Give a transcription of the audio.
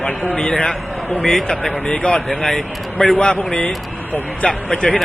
วันพรุ่งนี้นะฮะพรุ่งนี้จัดเต็มกว่านี้ก็เดี๋ยวยังไง ไม่รู้ว่าพรุ่งนี้ผมจะไปเจอที่ไหน